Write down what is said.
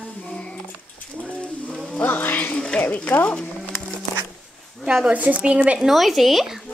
Oh, there we go. Yago's just being a bit noisy.